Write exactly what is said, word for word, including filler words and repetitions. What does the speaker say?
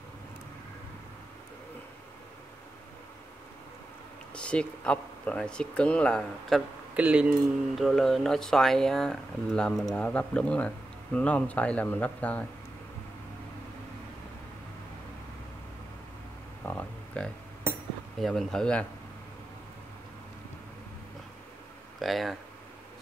Siết ốc rồi siết cứng là cái cái link roller nó xoay á, là mình đã rắp đúng rồi, nó không xoay là mình rắp sai. Rồi ok, bây giờ mình thử ra. Ok ha.